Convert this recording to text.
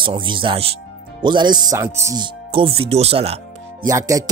Son visage. Vous allez sentir qu'aux vidéos ça là, il y a quelqu'un.